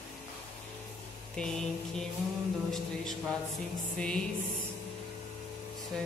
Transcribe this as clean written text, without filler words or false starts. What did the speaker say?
Tem aqui 1, 2, 3, 4, 5, 6, 7.